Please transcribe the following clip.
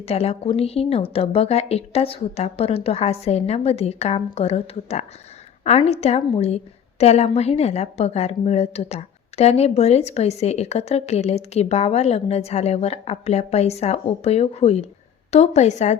त्याला कुणीही नव्हतं. बघा, एकटाच होता, परंतु हा सैन्यामध्ये काम करत होता आणि त्यामुळे त्याला महिन्याला पगार मिळत होता. त्याने बरेच पैसे एकत्र केलेत की बाबा लग्न झाल्यावर आपल्या पैसा उपयोग होईल. तो पैसा.